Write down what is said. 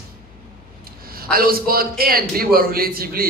Alors, part A and B were relatively.